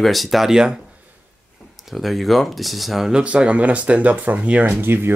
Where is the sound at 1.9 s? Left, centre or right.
Centre.